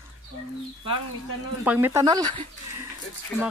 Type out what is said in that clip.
Pang metanol. Pang metanol.